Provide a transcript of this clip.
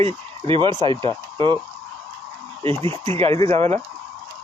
River সাইডটা, তো এই দিক থেকে গাড়িতে যাবে না।